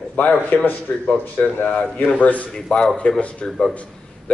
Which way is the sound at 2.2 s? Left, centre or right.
Left.